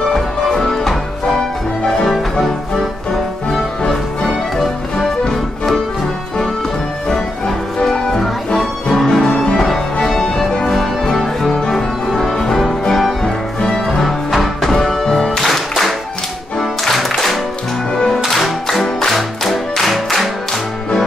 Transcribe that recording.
(no speech)